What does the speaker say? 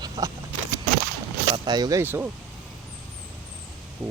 Pa tayo guys, oh.